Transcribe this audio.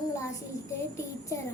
ക്ലാസ്സിലത്തെ ടീച്ചറാണ്.